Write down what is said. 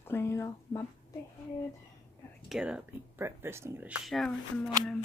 Cleaning off my bed. Gotta get up, eat breakfast, and get a shower in the morning.